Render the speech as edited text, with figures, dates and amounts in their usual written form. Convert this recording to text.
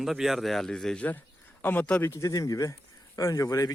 Bir yer değerli izleyiciler. Ama tabii ki dediğim gibi önce buraya bir